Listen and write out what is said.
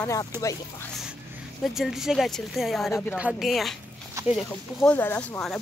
है आपके भाई के पास। बस जल्दी से घर चलते हैं यार, अब थक गए हैं। ये देखो बहुत ज़्यादा सामान है।